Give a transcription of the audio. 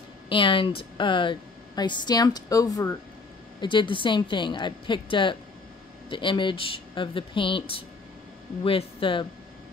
And I stamped over, I did the same thing. I picked up the image of the paint with the